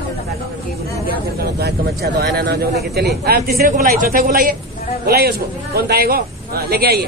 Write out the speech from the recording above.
अच्छा तो आना ना जो लेके चलिए। आप तीसरे को बुलाइए, चौथे को बुलाइए, बुलाइए उसको। कौन था? हाँ, लेके आइए।